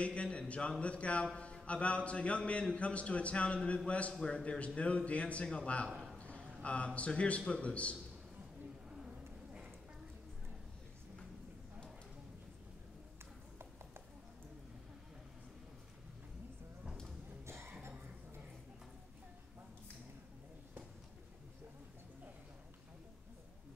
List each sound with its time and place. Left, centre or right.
0.0 s a man's voice: left
6.1 s a sound: left
6.6 s a man's voice: left